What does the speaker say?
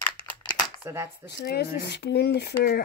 So that's the spoon. So there's the spoon for